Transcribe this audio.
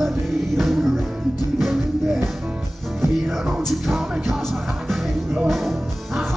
Day owner and deeper in debt. Peter, don't you call me 'cause I can't go.